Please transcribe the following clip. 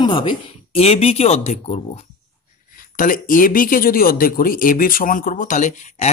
ভাবে এবি কে অর্ধেক করব, তাহলে এবি কে যদি অর্ধেক করি, এবির সমান করব, তাহলে।